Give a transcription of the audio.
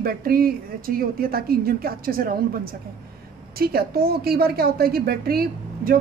Battery चाहिए होती है ताकि इंजन के अच्छे से राउंड बन सकें, ठीक है। तो कई बार क्या होता है कि बैटरी जब